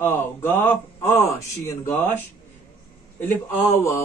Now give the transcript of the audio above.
آو، گاف آ شیٖن گاش، الف آ واو۔